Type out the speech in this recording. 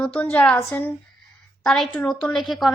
নতুন যারা আছেন তারা একটু নতুন লিখে।